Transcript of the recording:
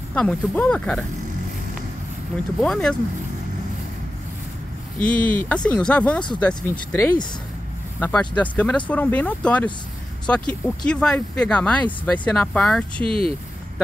Tá muito boa, cara. Muito boa mesmo. E, assim, os avanços do S23 na parte das câmeras foram bem notórios. Só que o que vai pegar mais vai ser na parte